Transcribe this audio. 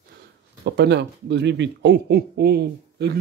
Papai Noel, 2020. Oh, oh, oh.